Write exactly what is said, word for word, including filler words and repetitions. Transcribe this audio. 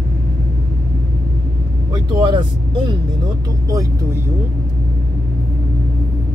oito horas, um minuto, oito e um.